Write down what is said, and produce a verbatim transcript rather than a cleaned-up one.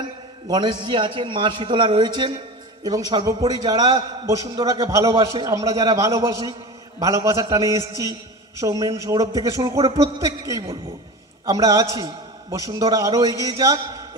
গণেশজি আছেন, মা শীতলা রয়েছেন এবং সর্বোপরি যারা বসুন্ধরাকে ভালোবাসে, আমরা যারা ভালোবাসি, ভালোবাসার টানে এসছি, সৌমেন, সৌরভ থেকে শুরু করে প্রত্যেককেই বলবো আমরা আছি, বসুন্ধরা আরও এগিয়ে যাক।